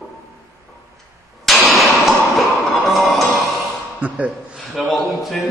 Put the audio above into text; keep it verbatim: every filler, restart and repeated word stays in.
Det var ungt.